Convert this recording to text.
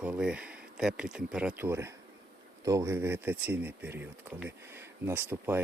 Коли теплі температури, довгий вегетаційний період, коли наступає.